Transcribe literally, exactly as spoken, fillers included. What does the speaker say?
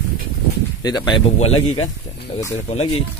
Dia tak payah berbual lagi kan? Tak payah telepon lagi.